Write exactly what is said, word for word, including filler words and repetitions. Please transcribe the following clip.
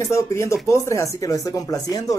He estado pidiendo postres, así que los estoy complaciendo.